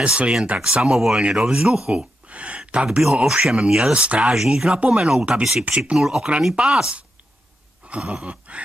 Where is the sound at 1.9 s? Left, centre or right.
Right.